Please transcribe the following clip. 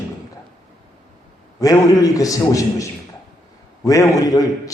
겁니까? 왜 우리를 이렇게 세우신 것입니까? 왜 우리를